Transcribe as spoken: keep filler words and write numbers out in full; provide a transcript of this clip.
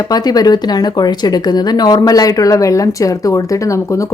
ചപ്പാത്തി പരുവത്തിനാണ് കുഴച്ചെടുക്കുന്നത്. നോർമലായിട്ടുള്ള വെള്ളം ചേർത്ത് കൊടുത്തിട്ട് നമുക്കൊന്ന്.